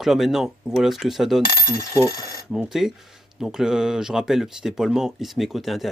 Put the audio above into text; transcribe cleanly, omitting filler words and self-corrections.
Donc là maintenant, voilà ce que ça donne une fois monté. Donc je rappelle, le petit épaulement, il se met côté intérieur.